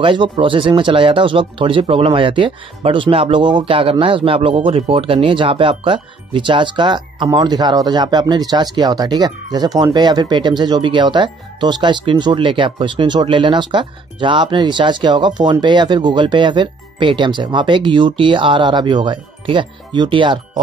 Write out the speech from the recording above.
Guys वो processing में चला जाता है, उस वक्त थोड़ी सी प्रॉब्लम आ जाती है, बट उसमें आप लोगों को क्या करना है, उसमें आप लोगों को रिपोर्ट करनी है जहाँ पे आपका रिचार्ज का अमाउंट दिखा रहा होता है, जहाँ पे आपने रिचार्ज किया होता है, ठीक है। जैसे फोन पे या फिर पेटीएम से जो भी किया होता है, तो उसका स्क्रीनशॉट लेके आपको स्क्रीनशॉट ले लेना उसका, जहाँ आपने रिचार्ज किया होगा फोन पे या फिर गूगल पे या फिर पेटीएम से, वहाँ पे एक UTR आ रहा भी होगा, ठीक है, UTR।